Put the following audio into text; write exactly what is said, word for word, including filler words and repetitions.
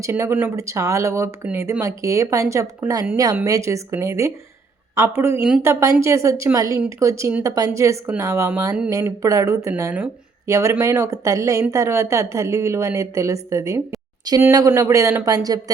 చిన్నగా ఉన్నప్పుడు చాలా ఓపిక ఉండేది. మాకు ఏ పని చెప్పకుండా అన్నీ అమ్మే చూసుకునేది. అప్పుడు ఇంత పని చేసి వచ్చి మళ్ళీ ఇంటికి వచ్చి ఇంత పని చేసుకున్నావా అమ్మా అని నేను ఇప్పుడు అడుగుతున్నాను. ఎవరిమైనా ఒక తల్లి అయిన తర్వాత ఆ తల్లి విలువ అనేది తెలుస్తుంది. చిన్నగా ఉన్నప్పుడు ఏదైనా పని చెప్తే.